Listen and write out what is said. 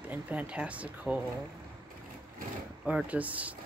and fantastical, or just